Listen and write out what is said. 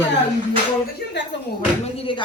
Video call कशी टाकतो mobile मध्ये.